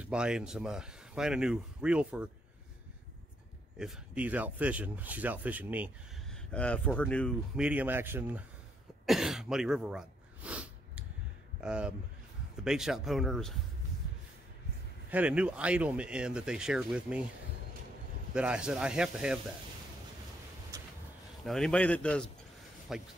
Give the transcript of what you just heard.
Buying a new reel for if Dee's out fishing, she's out fishing me, for her new medium action Muddy River rod. The Baitshop owners had a new item in that they shared with me that I said I have to have that. Now, anybody that does like